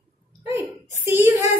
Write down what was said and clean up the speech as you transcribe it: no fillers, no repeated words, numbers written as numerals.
Right? Sieve has